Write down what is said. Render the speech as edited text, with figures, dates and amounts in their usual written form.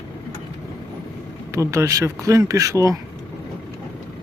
Тут далі в клин пішло.